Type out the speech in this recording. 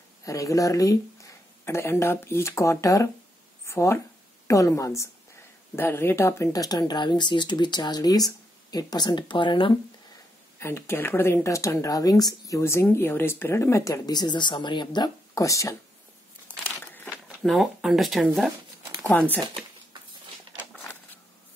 Regularly at the end of each quarter for 12 months. The rate of interest on drawings is to be charged is 8% per annum, and calculate the interest on drawings using average period method. This is the summary of the question. Now understand the concept.